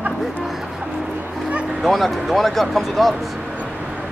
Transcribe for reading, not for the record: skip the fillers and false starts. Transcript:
The one I got comes with olives.